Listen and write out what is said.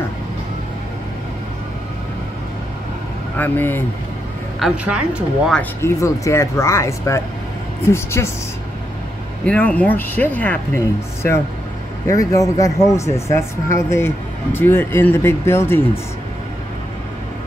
I mean, I'm trying to watch Evil Dead Rise, but there's just, you know, more shit happening. So there we go. We got hoses. That's how they do it in the big buildings.